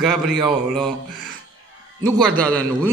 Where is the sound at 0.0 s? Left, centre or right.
Centre.